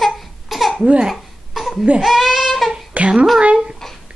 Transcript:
What? What? Come on.